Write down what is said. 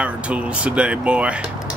Power tools today, boy.